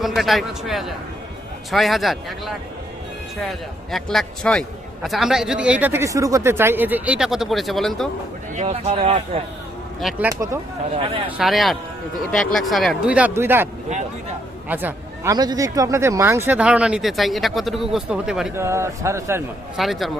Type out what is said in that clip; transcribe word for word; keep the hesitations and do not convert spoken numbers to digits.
ছয় হাজার। ছয় হাজার। এক লাখ ছয় হাজার। এক লাখ ছয়। আচ্ছা, আমরা যদি এইটা থেকে শুরু করতে চাই, এই যে এইটা কত পড়েছে বলেন তো? সাড়ে আট। এক লাখ কত? সাড়ে আট। এই যে এটা এক লাখ সাড়ে আট। দুই দাঁত, দুই দাঁত। আচ্ছা, আমরা যদি একটু আপনাদের মাংসের ধারণা নিতে চাই, এটা কতটুকু গোস্ত হতে পারে? সাড়ে চার মণ। সাড়ে চার মণ।